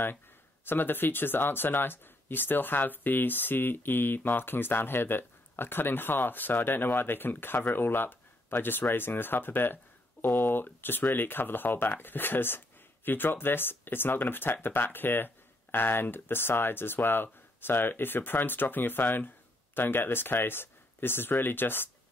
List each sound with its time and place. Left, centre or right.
0.7 s speech: left